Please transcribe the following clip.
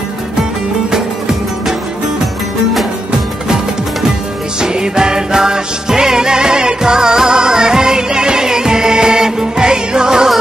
Eşi berdaş keleka hey lele hey.